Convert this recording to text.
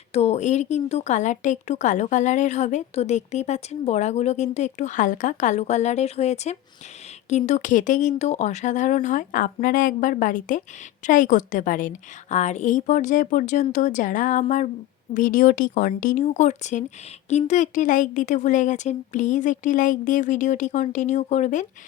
তো এর কিন্তু কালারটা একটু কালো কালারের হবে। তো দেখতেই পাচ্ছেন বড়াগুলো কিন্তু একটু হালকা কালো কালারের হয়েছে, কিন্তু খেতে কিন্তু অসাধারণ হয়। আপনারা একবার বাড়িতে ট্রাই করতে পারেন। আর এই পর্যায় পর্যন্ত যারা আমার ভিডিওটি কন্টিনিউ করছেন কিন্তু একটি লাইক দিতে ভুলে গেছেন, প্লিজ একটি লাইক দিয়ে ভিডিওটি কন্টিনিউ করবেন।